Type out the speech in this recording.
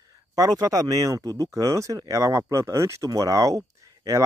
Para o tratamento do câncer, ela é uma planta antitumoral, ela